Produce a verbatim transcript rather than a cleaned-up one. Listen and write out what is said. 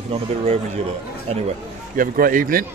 On a bit of Roma Juliet. Anyway, you have a great evening.